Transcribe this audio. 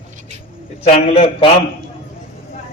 चांगलं काम.